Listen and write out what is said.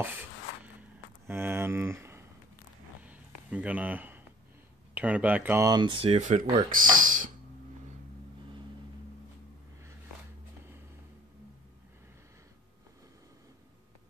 And I'm gonna turn it back on, see if it works.